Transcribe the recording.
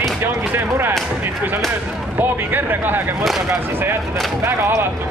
Tihti ongi see mure, et kui sa lööd hoobikerre kahe mõõgaga, siis sa jätad väga avatuks.